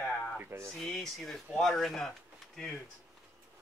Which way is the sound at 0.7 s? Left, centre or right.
Centre.